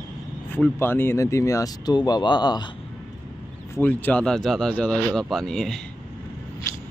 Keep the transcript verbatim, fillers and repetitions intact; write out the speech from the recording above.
Full पानी है नदी में आज तो बाबा, फुल ज़्यादा ज़्यादा ज़्यादा ज़्यादा पानी है।